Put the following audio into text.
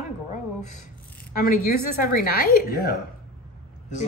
Gross. I'm gonna use this every night? Yeah. This is